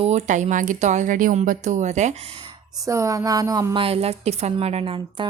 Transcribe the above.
Time ಆಗಿತ್ತು already 9:30. So ನಾನು ಅಮ್ಮ ಎಲ್ಲ ಟಿಫನ್ ಮಾಡೋಣ ಅಂತ.